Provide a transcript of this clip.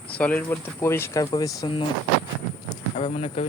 Solid বলতে পরিষ্কার পরিচ্ছন্ন। আবার মনে করেন।